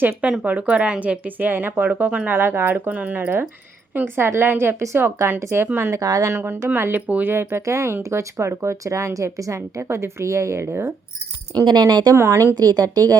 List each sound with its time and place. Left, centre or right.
0.4 s speech: centre
2.3 s a woman's voice: right
6.0 s speech: right
6.3 s a woman's voice: right
7.3 s a woman's voice: right
11.6 s speech: right
12.1 s a woman's voice: right
12.5 s speech: right